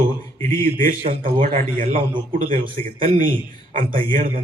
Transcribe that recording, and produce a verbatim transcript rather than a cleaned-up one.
ಇಡೀ ದೇಶ ಅಂತ ಓಡಾಡಿ ಎಲ್ಲ ಒಂದು ಒಕ್ಕೂಟದ ವ್ಯವಸ್ಥೆಗೆ ತನ್ನಿ ಅಂತ ಹೇಳ್ದ.